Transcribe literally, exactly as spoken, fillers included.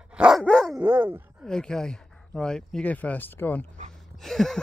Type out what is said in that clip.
Okay, right, you go first. Go on.